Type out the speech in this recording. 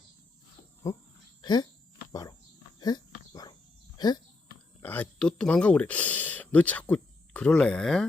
어? 해? 말어. 해? 말어. 해? 아, 또 도망가고 그래. 너 자꾸 그럴래?